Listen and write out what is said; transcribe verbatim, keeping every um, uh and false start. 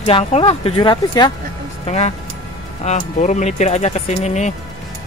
Jangkau lah tujuh ratus ya. Setengah. Ah, baru melipir aja ke sini nih.